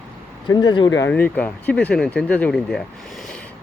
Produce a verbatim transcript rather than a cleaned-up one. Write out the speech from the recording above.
전자저울이 아니니까 집에서는 전자저울인데.